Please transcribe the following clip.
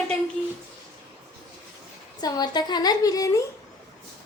टंकी. समर्थ खाणार बिर्याणी?